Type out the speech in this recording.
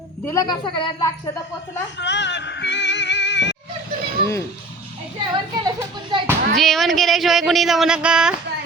दिलं का सगळ्यांना अक्षता पोचला? जेवण केल्याशिवाय कोण जायचं? जेवण केल्याशिवाय कुणी जाऊ नका.